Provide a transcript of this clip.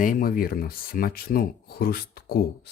Неймовірно смачну, хрустку.